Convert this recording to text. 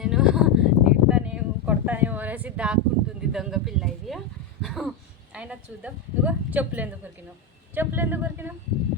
నేను తిడతానేమో కొడతానేమో అనేసి దాక్కుంటుంది దొంగ పిల్ల ఇది. అయినా చూద్దాం. ఇగో చెప్పులు ఎందుకు కొరికినావు, చెప్పులు ఎందుకు కొరికినావు?